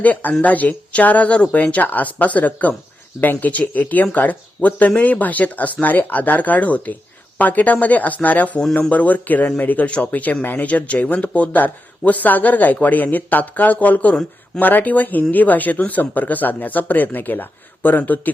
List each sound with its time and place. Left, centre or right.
0.0 s speech: left